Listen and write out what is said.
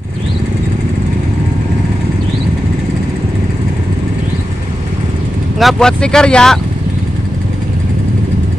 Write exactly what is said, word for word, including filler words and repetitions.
Nggak buat stiker ya.